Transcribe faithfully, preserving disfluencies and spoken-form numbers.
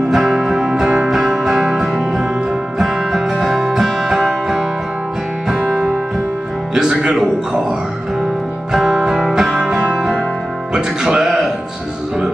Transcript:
It's a good old car, but the clutch is a little.